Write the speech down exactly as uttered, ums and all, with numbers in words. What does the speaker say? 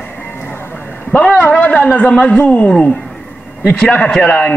Bamwe bahora badandaza amazuru, ikiraka kirarangiye.